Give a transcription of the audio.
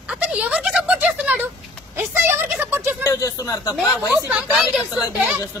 అతను ఎవరికి సపోర్ట్ చేస్తున్నాడు? ఎస్ఐ ఎవరికి సపోర్ట్ చేస్తున్నాడు? చేస్తున్నారు తప్ప మేము వైసీపీ కంప్లైంట్ చేస్తుంటే కార్యకర్తలా బిహేవ్ చేస్తున్నారు.